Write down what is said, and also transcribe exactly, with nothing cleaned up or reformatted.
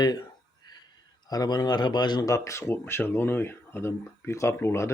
Arabanın arka bagajının kapısı kopmuş herhalde. Onu adam bir kaploladı.